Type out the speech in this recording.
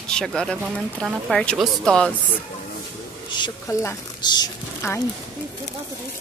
Agora vamos entrar na parte gostosa. Chocolate. Ai.